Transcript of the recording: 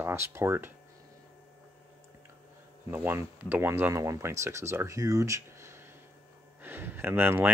Exhaust port. And the ones on the 1.6s are huge. And then